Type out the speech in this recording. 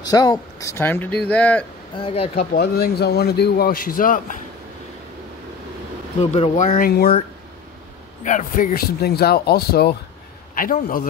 So it's time to do that. I got a couple other things I want to do while she's up. A little bit of wiring work. Got to figure some things out. Also, I don't know that